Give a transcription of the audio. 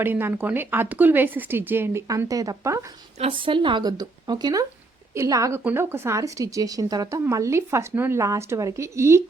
పడింది అనుకోండి, అతుకులు వేసి స్టిచ్ చేయండి, అంతే తప్ప అస్సలు లాగొద్దు. ఓకేనా? లాగకుండా ఒకసారి స్టిచ్ చేసిన తర్వాత మళ్ళీ ఫస్ట్ నుండి లాస్ట్ వరకు ఈ